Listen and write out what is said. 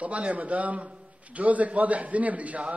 طبعا يا مدام، جوزك فاضح الدنيا بالاشاعات.